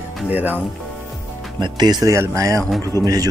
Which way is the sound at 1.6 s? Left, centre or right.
Right.